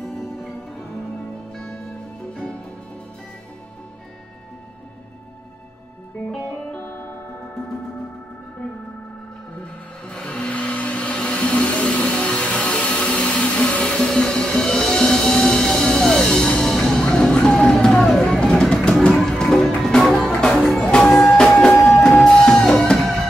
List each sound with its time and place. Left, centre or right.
0.0 s music: centre
1.5 s music: centre
6.7 s music: left
10.0 s a sound: centre
17.7 s music: centre